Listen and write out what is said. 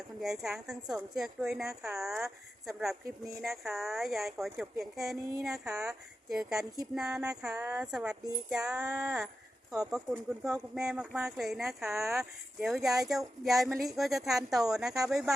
คุณยายช้างทั้งสองเชือกด้วยนะคะสำหรับคลิปนี้นะคะ ยายขอจบเพียงแค่นี้นะคะ เจอกันคลิปหน้านะคะ สวัสดีจ้า ขอบพระคุณคุณพ่อคุณแม่มาก ๆ เลยนะคะ เดี๋ยวยายมะลิก็จะทานต่อนะคะบ๊ายบาย